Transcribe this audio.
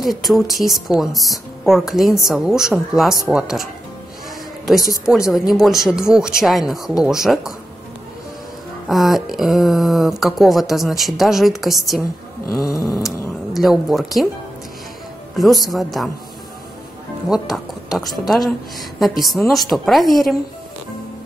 2 teaspoons or clean solution plus water. То есть использовать не больше 2 чайных ложек какого-то, значит, да, жидкости для уборки, плюс вода. Вот так вот. Так что даже написано. Ну что, проверим.